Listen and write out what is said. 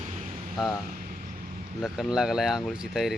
हा लखन लागलाय आंघोळीची तयारी.